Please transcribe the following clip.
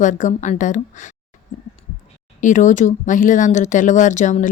స్వర్గం అంటారు. ఈరోజు మహిళలందరూ తెల్లవారుజామున.